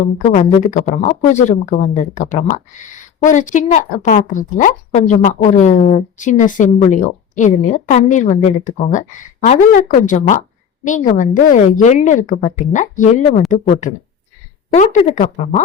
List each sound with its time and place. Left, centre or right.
0.2 s a woman's voice: left